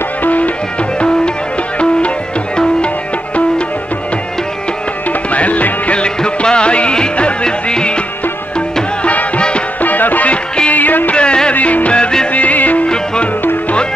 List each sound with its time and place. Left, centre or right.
0.2 s music: left
0.9 s music: left
1.8 s tabla: left
5.3 s music: left
5.9 s music: left
9.8 s music: left
10.3 s music: left
10.7 s music: left
11.1 s music: left
11.5 s music: left
12.3 s music: left
12.8 s music: left